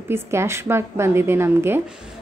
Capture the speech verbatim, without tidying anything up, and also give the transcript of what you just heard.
Rupees cash back ಬಂದಿದೆ ನಮಗೆ.